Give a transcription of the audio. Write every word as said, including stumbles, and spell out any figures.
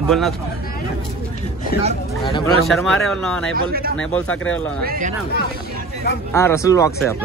बोलना शर्मा रहे हो, नहीं बोल नहीं बोल सक रहे हो। हाँ, रसूल व्लॉग्स है।